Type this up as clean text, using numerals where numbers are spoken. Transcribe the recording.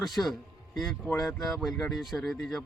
वर्ष हे कोळ्यातल्या बैलगाडी शर्यतीच्या.